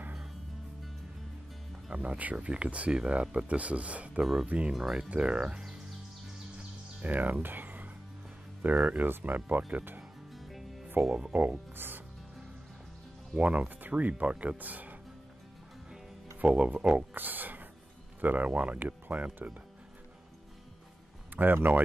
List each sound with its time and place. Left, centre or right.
2.0 s speech: right
4.2 s speech: centre
4.5 s speech: right
7.0 s a sound: right
8.6 s speech: right
10.3 s music: centre
11.0 s speech: centre
11.7 s speech: right
13.4 s speech: right
14.6 s speech: right
16.3 s speech: right
17.1 s speech: right
21.4 s speech: right